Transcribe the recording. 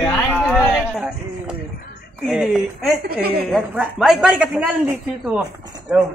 Baik, baik ketinggalan di situ.